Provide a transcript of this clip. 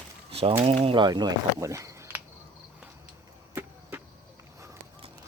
200 หน่วยครับมื้อนี้